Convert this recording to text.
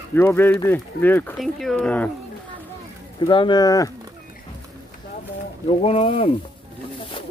Your baby milk. Thank you. 그 다음에 요거는.